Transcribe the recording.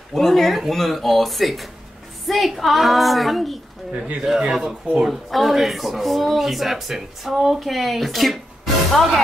오늘 sick. Sick. 아, sick. 감기. Yeah, he has a cold. Oh, it's cold. So he's absent. Okay. Keep. Okay.